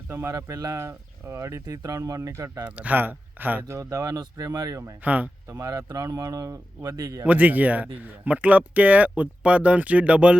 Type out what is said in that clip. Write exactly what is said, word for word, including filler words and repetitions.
તો મારા પહેલા અઢીથી ત્રણ મણ નીકળતા હતા. હા હા એ જો દવાનો સ્પ્રે માર્યો મેં હા તો મારા ત્રણ મણ વધી ગયા. વધી ગયા. વધી ગયા. મતલબ કે ઉત્પાદન છે ડબલ.